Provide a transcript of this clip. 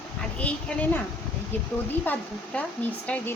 আর এইখানে না এই যে প্রদীপ আর ধূপটা নিচটায় দিয়ে।